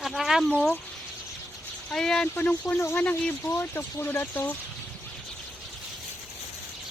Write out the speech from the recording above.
Ang amo. Ayan, punong-puno nga ng ibon. Ito, puno na to.